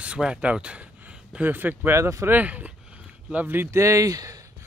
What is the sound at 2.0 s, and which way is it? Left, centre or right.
Speech, right.